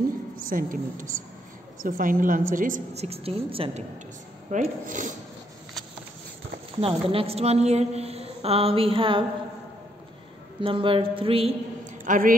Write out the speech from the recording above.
Centimeters. So final answer is 16 centimeters, right? Now the next one here, we have number 3. A